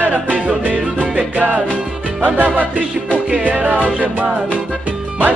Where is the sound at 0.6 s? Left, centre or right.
Right.